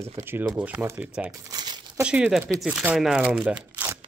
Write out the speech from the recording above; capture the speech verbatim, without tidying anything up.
Ezek a csillogós matricák. A shieldet picit sajnálom, de.